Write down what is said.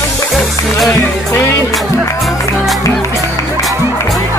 Hey,